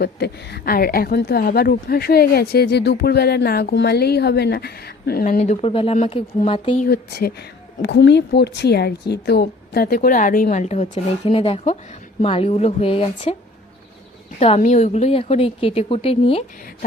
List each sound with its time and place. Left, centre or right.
0.0 s a woman's voice: left
6.8 s a woman's voice: left
14.3 s a woman's voice: left